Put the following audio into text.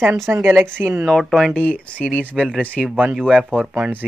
Samsung Galaxy Note 20 series will receive One UI 4.0.